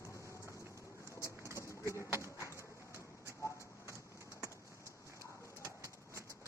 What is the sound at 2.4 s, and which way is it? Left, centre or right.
Bird, left.